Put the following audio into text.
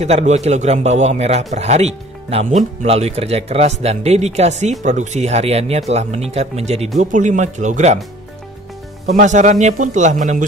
Sekitar 2 kg bawang merah per hari. Namun, melalui kerja keras dan dedikasi, produksi hariannya telah meningkat menjadi 25 kg. Pemasarannya pun telah menembus